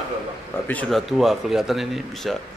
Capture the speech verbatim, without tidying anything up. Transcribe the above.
Tapi sudah tua, kelihatan ini bisa.